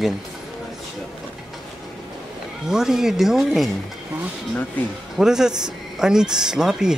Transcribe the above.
What are you doing? Huh? Nothing. What is that? I need sloppy.